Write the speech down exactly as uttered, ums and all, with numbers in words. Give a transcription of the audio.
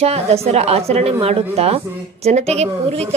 ದಸರಾ ಆಚರಣೆ ಮಾಡುತ್ತಾ ಜನತೆಗೆ ಪೂರ್ವಿಕ.